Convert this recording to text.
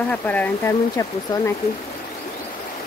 Para aventarme un chapuzón aquí.